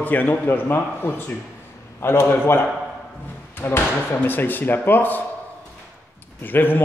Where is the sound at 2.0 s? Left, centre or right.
Left.